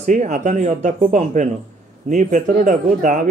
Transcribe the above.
అతని యొద్దకు పంపెను. నీ పితరుడగు.